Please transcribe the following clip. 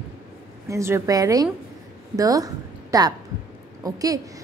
Is repairing the tap. Okay.